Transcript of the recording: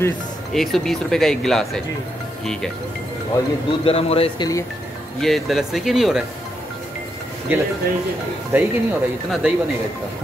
120 रुपये का एक गिलास है। ठीक है। और ये दूध गर्म हो रहा है इसके लिए, ये लस्सी के नहीं हो रहा है? ये दही के नहीं हो रहा है, इतना दही बनेगा इसका।